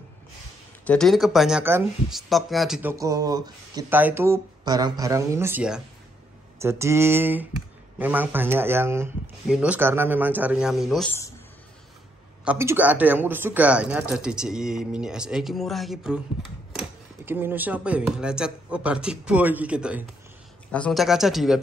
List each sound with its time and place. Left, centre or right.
0.8 s speech: centre
12.4 s speech: centre